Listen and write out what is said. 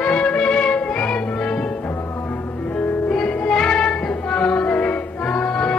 Is empty song to the father's side.